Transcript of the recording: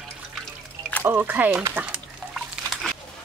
OK តោះ។